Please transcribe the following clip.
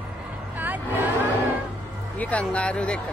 ये कंगारू देख।